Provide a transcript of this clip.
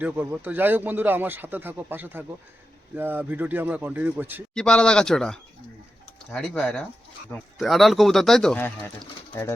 Video করবো। তো যাই হোক বন্ধুরা, আমার সাথে থাকো, পাশে থাকো, ভিডিওটি আমরা কন্টিনিউ করছি। কি পায়রা দেখাচ্ছ এটা? ঝাড়ি পায়রা। তো অ্যাডাল্ট কবুতর, তাই তো? হ্যাঁ, এটা।